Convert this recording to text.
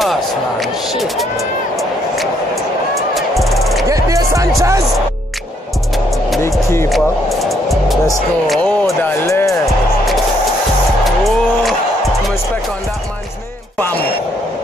Pass, man. Shit, man. Get there, Sanchez. Big keeper. Let's go. Oh, that left. Oh, respect on that man's name. Bam.